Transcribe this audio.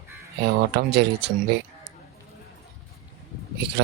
ఇవ్వటం జరుగుతుంది. ఇక్కడ.